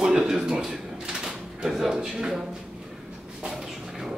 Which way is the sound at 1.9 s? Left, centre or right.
Centre.